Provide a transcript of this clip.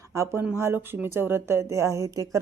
आपण महालक्ष्मीचं व्रत ते आहे ते.